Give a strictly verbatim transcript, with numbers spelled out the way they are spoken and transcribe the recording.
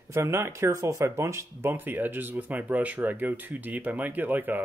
If I'm not careful, if I bunch, bump the edges with my brush or I go too deep, I might get like a